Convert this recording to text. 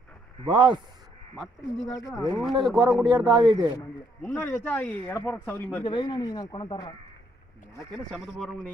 Pass. மற்ற இஞ்சி காலத்துல என்னது குறை குடியார் தாவீது? முன்னாடி வச்சா எடை போடுற சௌரியமா இருக்கு. இங்க வெயினா நீ நான் கொண்டு தர்றேன். எனக்கு என்ன செமத்து போடுறவங்க.